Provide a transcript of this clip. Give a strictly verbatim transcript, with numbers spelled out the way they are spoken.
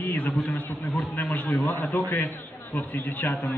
І забути наступний гурт неможливо. А доки хлопці і дівчата.